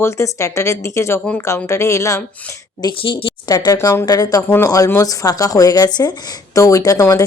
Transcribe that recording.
বলতে স্ট্যাটারের দিকে যখন কাউন্টারে এলাম, দেখি স্ট্যাটার কাউন্টারে তখন অলমোস্ট ফাঁকা হয়ে গেছে। তো ওইটা তোমাদের।